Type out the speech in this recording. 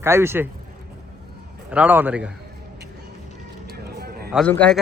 काय विषय? राडा होणार आहे का अजून काय?